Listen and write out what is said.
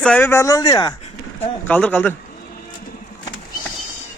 Sahibi belli oldu ya. Kaldır kaldır.